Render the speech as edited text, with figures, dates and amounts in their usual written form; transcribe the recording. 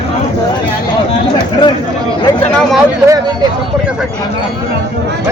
यांचं नाव माऊली भैया मेंढे, संपर्कासाठी.